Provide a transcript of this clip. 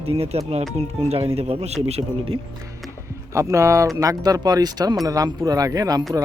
দিনেতে আপনারা কোন কোন জায়গায় নিতে পারবেন সে বিষয়ে বলে দিই। আপনার নাগদারপাড় স্টার মানে রামপুরার আগে, রামপুরার